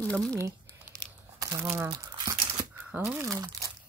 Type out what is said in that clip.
Lúm vậy. Oh.